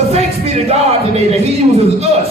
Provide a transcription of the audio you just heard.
Thanks be to God today that he uses us.